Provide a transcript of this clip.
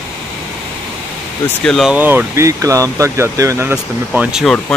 तो इसके अलावा और भी कलाम तक जाते हुए ना रास्ते में 5-6 और।